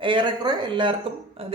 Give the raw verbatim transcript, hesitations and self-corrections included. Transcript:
ഏറെക്കുറെ എല്ലാവർക്കും.